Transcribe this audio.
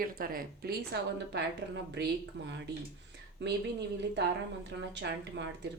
ಇರ್ತಾರೆ. ಪ್ಲೀಸ್ ಆ ಒಂದು ಪ್ಯಾಟ್ರನ್ನ ಬ್ರೇಕ್ ಮಾಡಿ. ಮೇ ಬಿ ನೀವಿಲ್ಲಿ ತಾರಾ ಮಂತ್ರನ ಚಾಂಟ್ ಮಾಡ್ತಿರ್ಬೋದು.